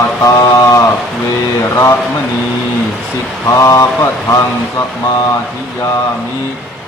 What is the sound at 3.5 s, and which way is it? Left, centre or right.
Mantra, left.